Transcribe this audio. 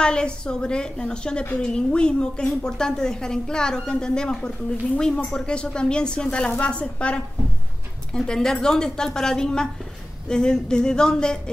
Sobre la noción de plurilingüismo, que es importante dejar en claro qué entendemos por plurilingüismo, porque eso también sienta las bases para entender dónde está el paradigma, desde dónde